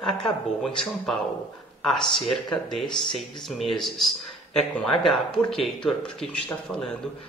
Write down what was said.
Acabou em São Paulo há cerca de 6 meses. É com H, por quê, Heitor? Porque a gente está falando